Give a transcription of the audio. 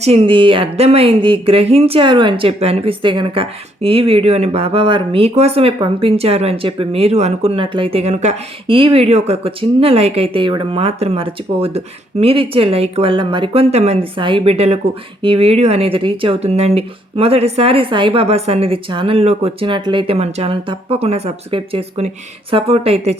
నచ్చింది, అర్థమైంది, గ్రహించారు అని చెప్పి అనిపిస్తే కనుక ఈ వీడియోని బాబావారు మీకోసమే పంపించారు అని చెప్పి మీరు అనుకున్నట్లయితే కనుక ఈ వీడియోకి ఒక చిన్న లైక్ అయితే ఇవ్వడం మాత్రం మర్చిపోవద్దు. మీరిచ్చే లైక్ వల్ల మరికొంతమంది సాయి బిడ్డలకు ఈ వీడియో అనేది రీచ్ అవుతుందండి. మొదటిసారి సాయిబాబా సన్నిధి ఛానల్లోకి వచ్చినట్లయితే మన ఛానల్ తప్పకుండా సబ్స్క్రైబ్ చేసుకుని సపోర్ట్ అయితే.